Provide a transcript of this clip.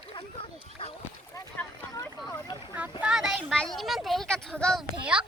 아빠, 나 이 말리면 되니까 젖어도 돼요?